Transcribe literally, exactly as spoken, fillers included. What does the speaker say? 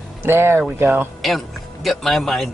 There we go. And get my mind.